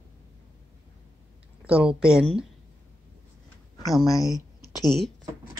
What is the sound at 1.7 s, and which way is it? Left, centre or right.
Speech, centre.